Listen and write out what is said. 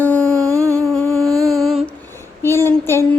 இளம்.